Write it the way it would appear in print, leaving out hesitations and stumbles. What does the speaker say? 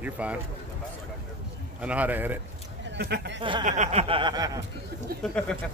You're fine. I know how to edit.